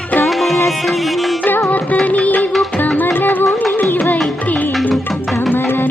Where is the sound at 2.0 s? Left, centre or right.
Left.